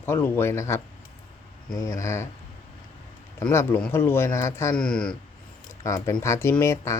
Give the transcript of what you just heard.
พ่อรวยนะครับ นี่นะฮะ สำหรับหลวงพ่อรวยนะฮะท่าน เป็นพระที่เมตตา